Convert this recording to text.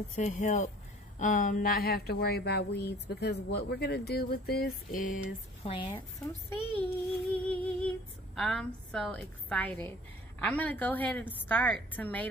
To help not have to worry about weeds, because what we're gonna do with this is plant some seeds. I'm so excited. I'm gonna go ahead and start tomato.